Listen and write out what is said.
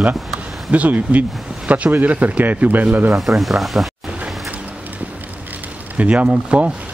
Adesso vi faccio vedere perché è più bella dell'altra entrata. Vediamo un po'.